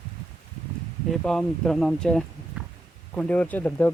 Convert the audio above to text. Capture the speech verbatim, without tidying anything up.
हे पहा मित्रांनो, आमच्या कोंडेवरच्या धबधबा.